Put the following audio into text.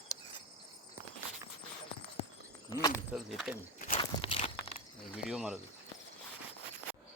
चल, येते मी. व्हिडिओ मारत.